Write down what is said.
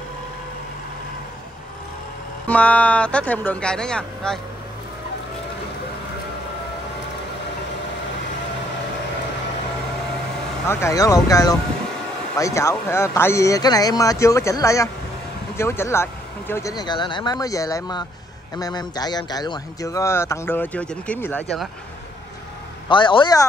Mà test thêm đường cày nữa nha. Đây. Nó cày rất là ok luôn. Bảy chảo. Tại vì cái này em chưa có chỉnh lại nha. Em chưa có chỉnh lại, em chưa chỉnh cày lại, nãy máy mới về là em chạy ra em cày luôn rồi, em chưa có tăng đưa, chưa chỉnh kiếm gì lại hết trơn á. Rồi ủi.